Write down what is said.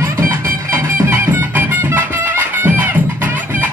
(no speech)